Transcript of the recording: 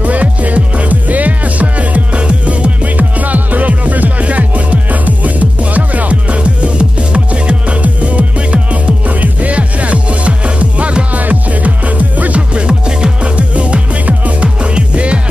Yes, sir. Sound like the Rubber Mr. K. Coming up. Yes, yes. All right. We took it. Yes.